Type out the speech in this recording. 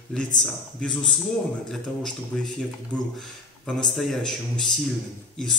лица. Безусловно, для того, чтобы эффект был по-настоящему сильным и